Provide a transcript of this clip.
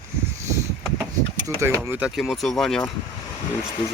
Tutaj mamy takie mocowania. Nie wiem, czy to już